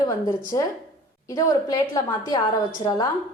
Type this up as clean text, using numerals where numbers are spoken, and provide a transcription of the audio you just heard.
வந்துருச்சு. இதை ஒரு பிளேட்டில் மாற்றி ஆற வச்சிடலாம்.